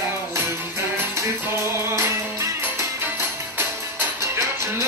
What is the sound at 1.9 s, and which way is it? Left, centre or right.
Music, right.